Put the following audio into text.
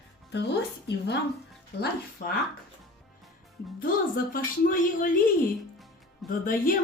То ось і вам лайфхак. До запашної олії додаємо.